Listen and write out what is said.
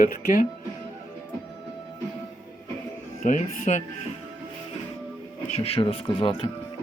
Та й все. Що ще розказати?